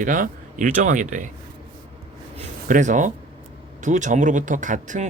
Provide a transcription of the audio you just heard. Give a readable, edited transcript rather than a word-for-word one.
일정하게 돼. 그래서 두 점으로부터 같은